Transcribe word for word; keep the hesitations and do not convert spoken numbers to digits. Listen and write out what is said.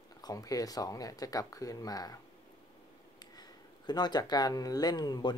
ของ Play สอง เนี่ยจะกลับคืนมา คือนอกจากการเล่นบน